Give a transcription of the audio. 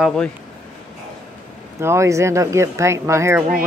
Probably. I always end up getting paint in my hair one